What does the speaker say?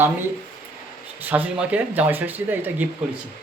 আমি শাশুড়ি মাকে জামাই ষষ্ঠীতে এটা গিফট করেছি।